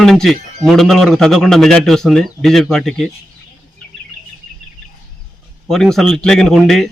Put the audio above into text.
నుంచి 300 వరకు తగ్గకుండా మెజార్టీ వస్తుంది బీజేపీ పార్టీకి. పోలింగ్ సరళి ఇట్లే కనుక ఉండి.